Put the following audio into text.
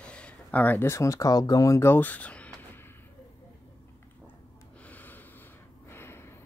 Alright, this one's called Going Ghost.